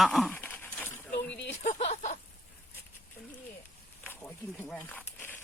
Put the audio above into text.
ลงดีๆเถอะ คุณพี่ ขอให้กินแข็งแรง